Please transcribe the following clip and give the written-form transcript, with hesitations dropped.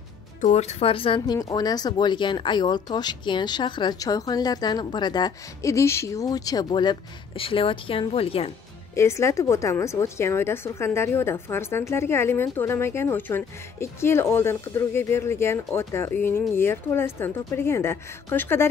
4 farzandning onasi bo'lgan ayol Toshkent shahri choyxonalardan birida idish yuvuvchi bo'lib ishlayotgan bo'lgan. Eslatib o'tamiz, o'tgan oyda Surxondaryoda farzandlariga aliment to'lamagani uchun 2 yil oldin qidiruvga berilgan ota uyining yerto'lasidan topilganda. Qashqadaryo.